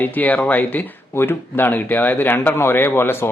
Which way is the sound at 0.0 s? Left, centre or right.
Left.